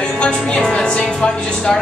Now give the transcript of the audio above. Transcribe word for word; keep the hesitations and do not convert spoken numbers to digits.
You punch me in from that same spot you just started.